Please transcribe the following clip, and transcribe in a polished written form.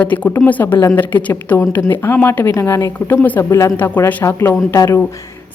కుటుంబ సభ్యులందరికీ చెప్తూ ఉంటుంది. ఆ మాట వినగానే కుటుంబ సభ్యులంతా కూడా షాక్లో ఉంటారు.